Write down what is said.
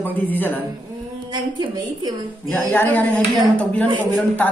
ꯄꯪꯊꯤ ꯊꯤꯖꯤꯜꯂꯅꯤ꯫ ꯅꯪ ꯊꯦꯝꯃꯛꯏ, ꯊꯦꯝꯃꯛꯇꯦ꯫ ꯌꯥꯔꯦ, ꯌꯥꯔꯦ, ꯍꯥꯏꯕꯤꯔꯅꯨ, ꯇꯧꯕꯤꯔꯅꯨ, ꯇꯧꯕꯤꯔꯅꯨ꯫